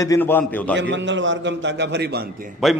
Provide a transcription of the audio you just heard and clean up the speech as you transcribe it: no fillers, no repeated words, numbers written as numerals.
दिन बांधते हो धागे? मंगलवार को हम धागा फरी बांधते हैं। भाई।